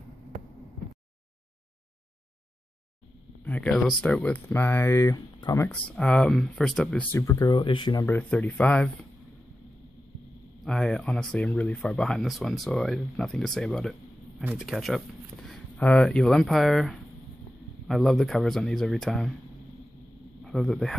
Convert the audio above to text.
Alright guys, I'll start with my comics. First up is Supergirl issue number 35. I honestly am really far behind this one, so I have nothing to say about it. I need to catch up. Evil Empire. I love the covers on these every time. I love that they